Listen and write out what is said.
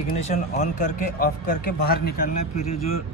Ignition on करके of करके बाहर निकालना है, फिर ये जो।